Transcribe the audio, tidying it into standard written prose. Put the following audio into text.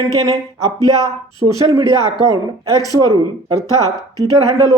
प्रियंकेने आपल्या social media account एक्सवरून अर्थात Twitter handle.